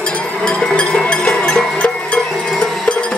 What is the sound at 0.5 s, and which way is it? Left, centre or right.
Music, centre.